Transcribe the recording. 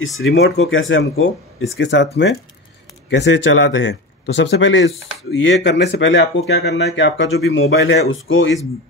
इस रिमोट को कैसे हमको इसके साथ में कैसे चलाते हैं। तो सबसे पहले ये करने से पहले आपको क्या करना है कि आपका जो भी मोबाइल है उसको इस